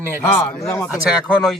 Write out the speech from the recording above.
নিয়ে গেছে। হ্যাঁ, জামাতের। আচ্ছা, এখন ওই।